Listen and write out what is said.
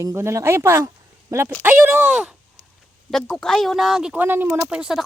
Linggo na lang. Ayun pa. Malapit. Ayun oh. Dagko kayo na gikuha na nimo na pa usa.